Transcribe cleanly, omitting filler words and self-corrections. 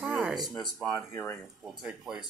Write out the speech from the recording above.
Smith's bond hearing will take place.